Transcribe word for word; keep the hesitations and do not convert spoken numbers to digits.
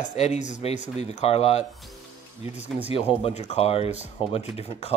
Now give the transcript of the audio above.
Eddie's is basically the car lot. You're just gonna see a whole bunch of cars, a whole bunch of different colors.